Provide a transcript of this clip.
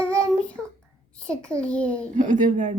Ödevlerimi çok sıkılıyorum. Ödevler.